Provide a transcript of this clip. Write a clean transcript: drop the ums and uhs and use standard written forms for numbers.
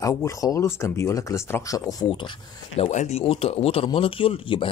أول خالص كان بيقول لك ال structure of water، لو قال لي water molecule يبقى.